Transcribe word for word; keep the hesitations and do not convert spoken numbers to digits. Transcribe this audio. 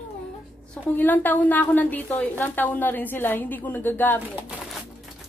So, kung ilang taon na ako nandito, ilang taon na rin sila, hindi ko nagagamit.